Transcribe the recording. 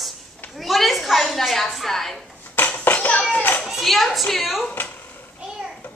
What is carbon dioxide? CO2. Air.